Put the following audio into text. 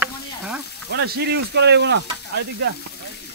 হ্যাঁ, ওনা সিঁড়ি ইউজ করা যাবে না। আর এদিক দা।